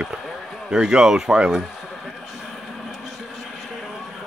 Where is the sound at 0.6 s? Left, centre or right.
Centre.